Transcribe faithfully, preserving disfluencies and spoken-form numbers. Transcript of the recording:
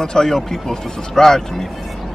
Tell your people to subscribe to me.